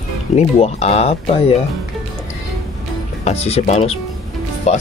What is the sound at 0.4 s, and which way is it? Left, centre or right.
Speech, left.